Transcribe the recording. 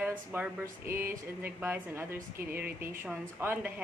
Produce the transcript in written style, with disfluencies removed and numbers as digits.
Barber's itch, insect bites, and other skin irritations on the head.